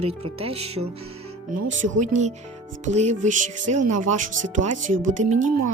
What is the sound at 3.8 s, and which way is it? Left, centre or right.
Speech, right.